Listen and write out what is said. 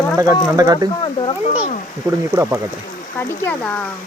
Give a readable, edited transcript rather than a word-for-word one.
நண்டை காட்டு, நண்டை காட்டு. இங்க கூட, இங்க கூட அப்பா காட்டுறேன். கடிக்காதா?